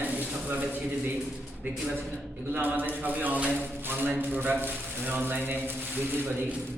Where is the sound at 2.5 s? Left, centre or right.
Right.